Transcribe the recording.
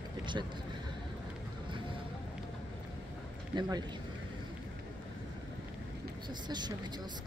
Бюджет немалі. Це все, що я хотіла сказати.